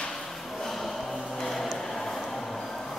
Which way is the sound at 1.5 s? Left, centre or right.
Centre.